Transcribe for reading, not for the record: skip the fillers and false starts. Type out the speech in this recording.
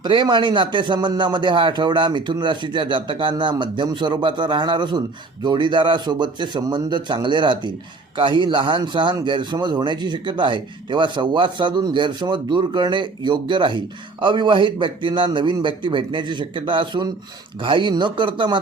प्रेम आणि नातेसंबंधामध्ये हा आठवडा मिथुन राशीच्या जातकांना मध्यम स्वरूपाचा राहणार असून जोडीदारासोबतचे संबंध चांगले राहतील. काही लहान सहान गैरसमज होण्याची शक्यता आहे, तेव्हा संवाद साधून गैरसमज दूर करणे योग्य राहील. अविवाहित व्यक्तींना नवीन व्यक्ती भेटण्याची शक्यता असून घाई न करता.